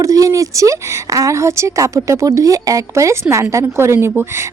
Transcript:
ধুয়ে নিচ্ছি, আর হচ্ছে কাপড় টাপড় ধুয়ে একবারে স্নান টান করে নেব।